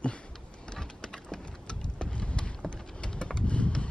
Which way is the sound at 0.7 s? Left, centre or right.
Left.